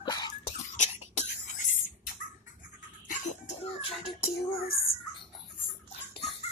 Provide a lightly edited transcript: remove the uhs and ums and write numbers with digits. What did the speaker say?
Did he try to kill us? Did he try to kill us?